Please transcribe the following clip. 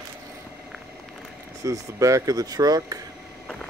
This is the back of the truck.